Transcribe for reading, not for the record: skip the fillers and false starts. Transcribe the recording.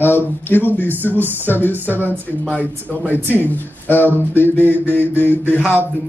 Even the civil service servants on my team, they have the